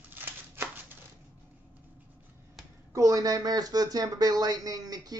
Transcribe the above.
Goalie Nightmares for the Tampa Bay Lightning, Nikita.